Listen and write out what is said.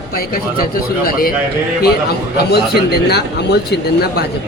एक अशी चर्चा सुरू झाली आहे की अमोल शिंदेंना भाजप.